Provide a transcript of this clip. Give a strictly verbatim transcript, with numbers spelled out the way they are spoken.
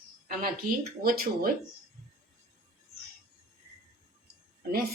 આમાં ઘી ઓછું હોય અને.